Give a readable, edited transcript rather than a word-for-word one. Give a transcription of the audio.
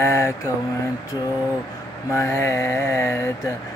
Going through my head.